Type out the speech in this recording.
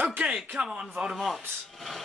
Okay, come on, Voldemort.